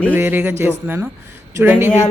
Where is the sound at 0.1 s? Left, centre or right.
Right.